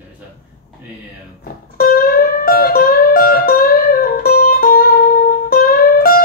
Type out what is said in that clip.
그래서 예.